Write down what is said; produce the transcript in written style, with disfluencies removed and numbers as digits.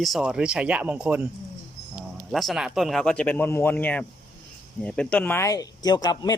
สอดหรือชัยมงคล ลักษณะต้นเขาก็จะเป็นม้วนๆเงี้ยครับ เนี่ยเป็นต้นไม้เกี่ยวกับเมต